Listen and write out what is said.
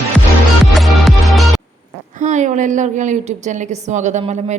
Hi all, എല്ലാവർക്കും ഞങ്ങളുടെ YouTube ചാനലിലേക്ക് സ്വാഗതം. മലമ.